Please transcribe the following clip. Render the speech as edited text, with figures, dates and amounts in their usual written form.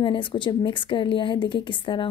मैंने इसको जब मिक्स कर लिया है, देखिए किस तरह।